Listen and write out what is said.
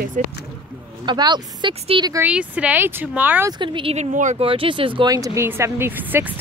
It's about 60 degrees today. Tomorrow is going to be even more gorgeous. It's going to be 76